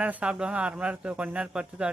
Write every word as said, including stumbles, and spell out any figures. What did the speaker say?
நேரம் சாப்பிடுவாங்க, அரை மணி நேரம் கொஞ்ச நேரம் படுத்து.